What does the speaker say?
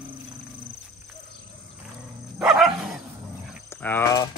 Ja.